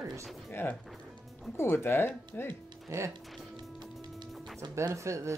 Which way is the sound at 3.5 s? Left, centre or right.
Right.